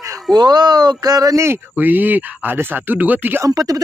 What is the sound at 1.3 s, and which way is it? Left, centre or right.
Speech, right.